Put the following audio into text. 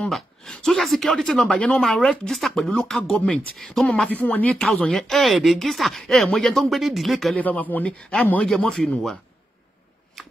Social security number yẹn ni wọ́n máa register pẹ̀lú local government tó máa fi fún wọn ní 8,000 yẹn. Ẹ̀ register, ẹ̀ mọ iye tó ń gbé ní ìdílé kan lè fẹ́ máa fún wọn ní ẹ̀ mọ̀ iye mọ́ fi nù wá.